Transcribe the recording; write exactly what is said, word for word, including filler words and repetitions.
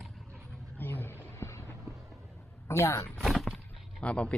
Ayun. Yan. Mga pang.